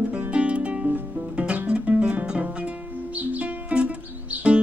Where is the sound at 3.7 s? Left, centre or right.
Right.